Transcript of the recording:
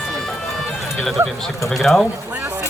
Za chwilę dowiemy się, kto wygrał.